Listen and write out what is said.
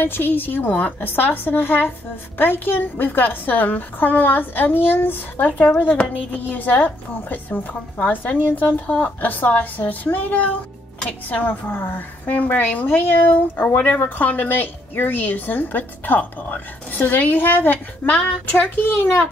Cheese you want. A slice and a half of bacon. We've got some caramelized onions left over that I need to use up. I'm going to put some caramelized onions on top. A slice of tomato. Take some of our cranberry mayo or whatever condiment you're using. Put the top on. So there you have it. My turkey and